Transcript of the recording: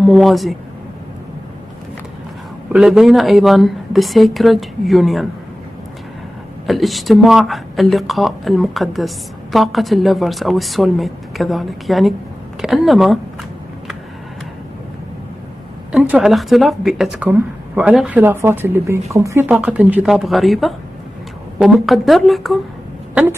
موازي. ولدينا أيضا The Sacred Union، الاجتماع، اللقاء المقدس، طاقة ال Lovers أو ال soulmate كذلك. يعني كأنما أنتم على اختلاف بيئتكم وعلى الخلافات اللي بينكم في طاقة انجذاب غريبة، ومقدر لكم أن.